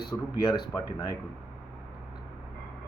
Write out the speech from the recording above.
చేస్తున్నారు BRS party నాయకులు.